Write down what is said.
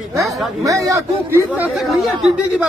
मैं या को कीटनाशक नहीं है, टिड्डी की बात।